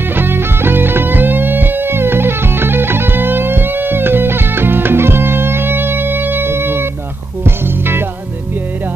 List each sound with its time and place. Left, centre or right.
0.1 s music: right